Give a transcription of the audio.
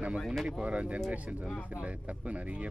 நமக்கு முன்னாடி போகிற ஜென்ரேஷன்ஸ் வந்து சில தப்பு நிறைய.